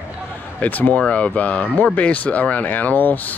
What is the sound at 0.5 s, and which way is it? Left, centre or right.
Speech, left.